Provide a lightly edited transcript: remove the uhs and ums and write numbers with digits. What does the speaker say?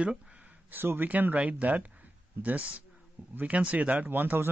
So we can write that this, we can say that 1000.